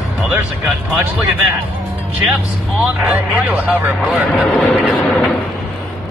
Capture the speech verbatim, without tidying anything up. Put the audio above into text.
Oh, there's a gut punch. Look at that. Jeff's on the Uh, into a hover, of course. That's what we do.